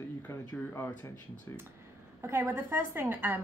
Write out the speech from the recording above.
That you kind of drew our attention to? Okay, well, the first thing